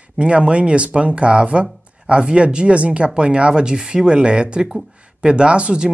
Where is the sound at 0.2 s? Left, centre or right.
Right.